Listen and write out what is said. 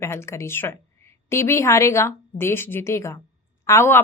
પહેલ કરી છે. ટીબી હારેગા, દેશ જીતેગા. આવો.